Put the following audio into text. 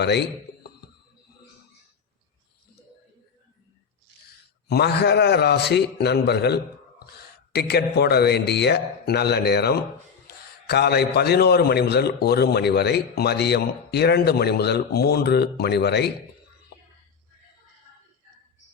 வரை. மகர ராசி நண்பர்கள் டிக்கெட் போட வேண்டிய நல்ல நேரம் காலை 11 மணி முதல் 1 மணி வரை, மதியம் 2 மணி முதல் 3 மணி வரை.